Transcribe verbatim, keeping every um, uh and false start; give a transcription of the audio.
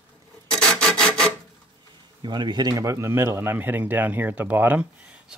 You want to be hitting about in the middle, and I'm hitting down here at the bottom. So